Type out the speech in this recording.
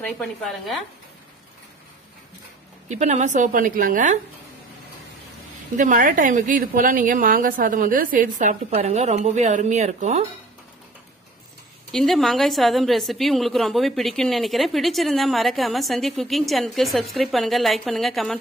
Try பண்ணி பாருங்க. இப்போ நம்ம சர்வ் பண்ணிக்கலாங்க. இந்த மழை டைமுக்கு இது போல நீங்க மாங்காய் சாதம் வந்து செய்து சாப்பிட்டு பாருங்க, ரொம்பவே அருமையா இருக்கும். இந்த மாங்காய் சாதம் ரெசிபி உங்களுக்கு ரொம்பவே பிடிக்கும்னு நினைக்கிறேன். பிடிச்சிருந்தா மறக்காம சந்தியா குக்கிங் சேனலுக்கு சப்ஸ்கிரைப் பண்ணுங்க, லைக் பண்ணுங்க, கமெண்ட்.